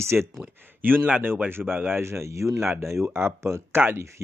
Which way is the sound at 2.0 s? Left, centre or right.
Right.